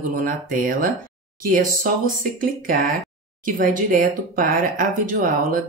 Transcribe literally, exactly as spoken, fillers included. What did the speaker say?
Na tela, que é só você clicar que vai direto para a videoaula.